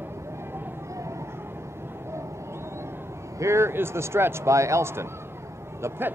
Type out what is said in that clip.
Here is the stretch by Elston. The pit.